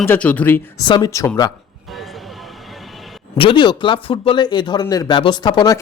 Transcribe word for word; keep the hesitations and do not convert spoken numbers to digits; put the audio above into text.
হামজা চৌধুরী, সামিত সোমরা। যদিও ক্লাব ফুটবলে এ ধরনের ব্যবস্থাপনা।